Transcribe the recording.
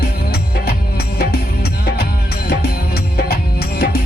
నా ఆనందం.